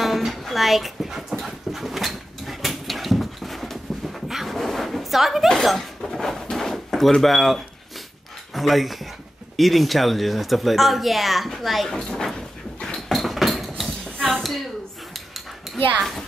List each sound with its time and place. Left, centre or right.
0.0 s a sound: centre
1.3 s dog: centre
5.5 s drawer open or close: centre
8.5 s speech: centre
11.9 s speech: centre
12.8 s a sound: centre
16.0 s speech: centre